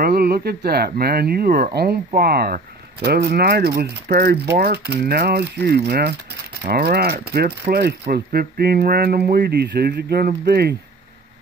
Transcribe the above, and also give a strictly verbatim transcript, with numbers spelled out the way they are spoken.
Brother, look at that, man. You are on fire. The other night it was Perry Bark, and now it's you, man. All right, fifth place for the fifteen random Wheaties. Who's it gonna be?